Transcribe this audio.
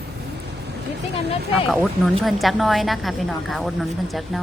You think I'm not เราก็อุดหนุนเพิ่นจักหน่อยนะคะพี่น้องค่ะอุดหนุนเพิ่นจักหน่